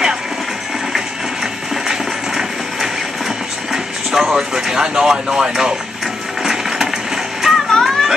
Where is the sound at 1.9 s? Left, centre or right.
Centre.